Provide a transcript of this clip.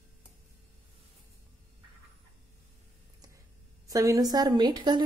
चवीनुसार मीठ घालूया.